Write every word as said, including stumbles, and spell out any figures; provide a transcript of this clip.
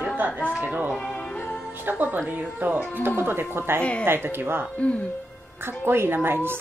言ったんですけど、一言で言うと、一言で答えたい時は、うん、かっこいい名前にした。